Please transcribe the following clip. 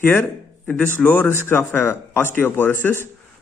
Here it is low risk of osteoporosis.